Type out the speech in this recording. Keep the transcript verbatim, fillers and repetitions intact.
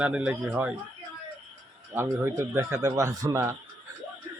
না নিলে কি হয়? আমি হয়তো দেখাতে পারবো না।